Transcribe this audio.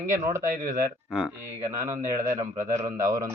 ಹಂಗೆ ನೋಡ್ತಾ ಇದ್ವಿ ಸರ್. ಈಗ ನಾನೊಂದು ಹೇಳ್ದೆ, ನಮ್ಮ ಬ್ರದರ್ ಒಂದು, ಅವರೊಂದು.